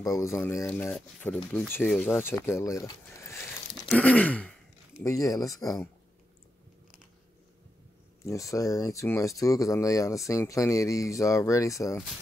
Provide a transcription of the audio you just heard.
Was on there and that for the Blue Chills. I'll check that later. But yeah, let's go. Yes, sir. Ain't too much to it because I know y'all have seen plenty of these already. So.